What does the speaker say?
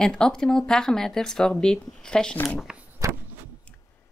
And optimal parameters for bead fashioning.